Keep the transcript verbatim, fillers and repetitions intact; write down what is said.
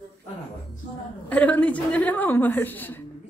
Arabanın içinde araba mı var?